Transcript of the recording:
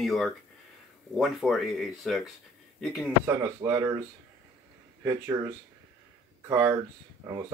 York, 14886. You can send us letters, pictures, cards, and we'll